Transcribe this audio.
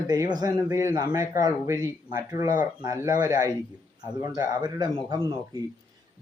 ദൈവസന്നിധിയിൽ നമ്മേക്കാൾ ഉപരി മറ്റുള്ളവർ നല്ലവരായിരിക്കും. അതുകൊണ്ട് അവരുടെ മുഖം നോക്കി.